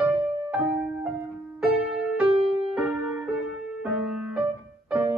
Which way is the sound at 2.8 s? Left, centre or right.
Centre.